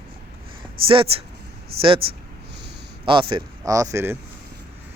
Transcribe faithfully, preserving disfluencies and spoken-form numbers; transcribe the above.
Set. Set. Aferin. Aferin.